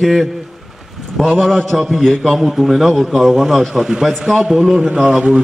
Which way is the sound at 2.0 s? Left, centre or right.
Centre.